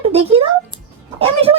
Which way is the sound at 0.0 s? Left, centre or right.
Right.